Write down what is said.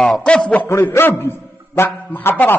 Qof wax cunay xooggiis maxabadaa.